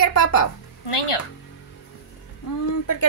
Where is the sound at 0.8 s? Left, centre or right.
Left.